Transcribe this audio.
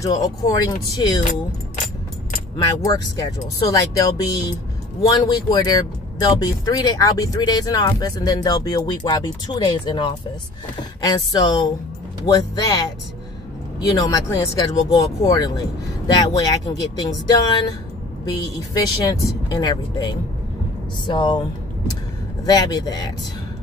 According to my work schedule. So like there'll be one week where there'll be 3 days, I'll be 3 days in office, and then there'll be a week where I'll be 2 days in office. And so with that, you know, my cleaning schedule will go accordingly. That way I can get things done, be efficient and everything. So that be that.